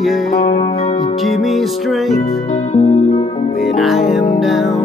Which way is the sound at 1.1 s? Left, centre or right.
Centre.